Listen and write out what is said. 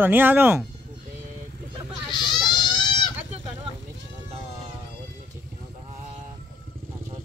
Nè không?